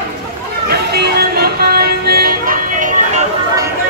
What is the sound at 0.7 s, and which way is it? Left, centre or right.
Music, right.